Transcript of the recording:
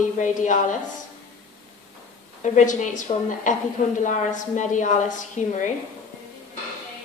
Radialis originates from the epicondylaris medialis humeri.